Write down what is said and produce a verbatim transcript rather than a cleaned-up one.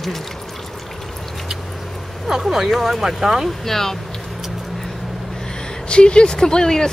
Oh, come on, you don't like my tongue? No. She's just completely just.